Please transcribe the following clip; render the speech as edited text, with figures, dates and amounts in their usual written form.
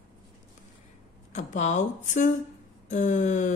About.